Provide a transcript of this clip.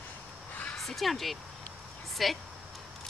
Sit down, Jade. Sit.